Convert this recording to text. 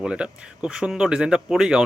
বলে এটা। খুব সুন্দর ডিজাইনটা, পরি গাউন।